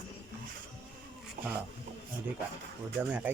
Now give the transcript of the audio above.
Ha, di ka. Udah me.